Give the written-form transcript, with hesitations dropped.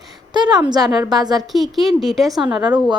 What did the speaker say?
তো রমজানর বাজার কি কি ডিটেইলস অনরারে হোয়া।